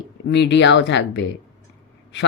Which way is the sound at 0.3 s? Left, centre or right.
Left.